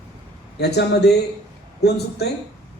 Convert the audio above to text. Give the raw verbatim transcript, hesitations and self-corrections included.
याच्यामध्ये कोण चुकतंय?